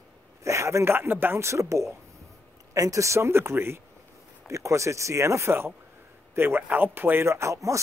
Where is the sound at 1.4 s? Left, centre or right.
Right.